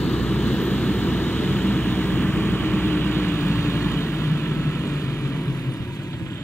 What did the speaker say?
(no speech)